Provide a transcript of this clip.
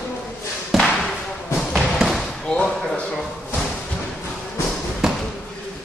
О, хорошо.